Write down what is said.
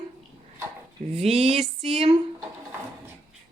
8.